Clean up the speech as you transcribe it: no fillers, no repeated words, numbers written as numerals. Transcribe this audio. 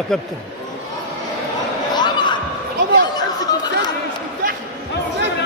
كابتن. عمر امسك السجن مش.